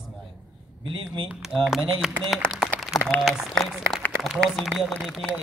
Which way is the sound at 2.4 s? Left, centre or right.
Centre.